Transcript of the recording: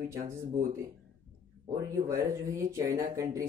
Chances बहुत हैं। और ये वायरस जो है ये चाइना कंट्री।